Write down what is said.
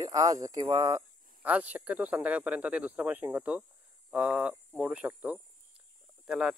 आज किंवा आज शक्यतो संध्याकाळपर्यंत ते दुसरा पण शिंग तो मोडू शकतो. त्याला.